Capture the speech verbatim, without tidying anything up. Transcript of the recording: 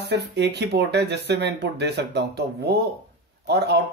सिर्फ एक ही पोर्ट है जिससे मैं इनपुट दे सकता हूं, तो वो और आउट।